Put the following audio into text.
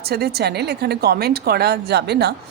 বাচ্চাদের চ্যানেল, এখানে কমেন্ট করা যাবে না।